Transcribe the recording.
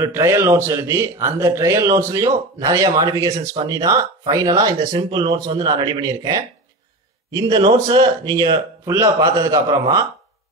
Trial notes எழுதி அந்த trial நோட்ஸ்லையும் நிறைய மாடிஃபிகேஷன்ஸ் பண்ணி தான் ஃபைனலாக இந்த சிம்பிள் நோட்ஸ் வந்து நான் ரெடி பண்ணியிருக்கேன். இந்த நோட்ஸை நீங்கள் ஃபுல்லாக பார்த்ததுக்கு அப்புறமா